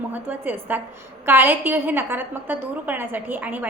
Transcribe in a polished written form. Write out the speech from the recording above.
महत्त्वाचे असतात. काळे तीळ हे नकारात्मकता दूर करण्यासाठी आणि